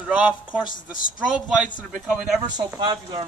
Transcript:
It off, of course, is the strobe lights that are becoming ever so popular.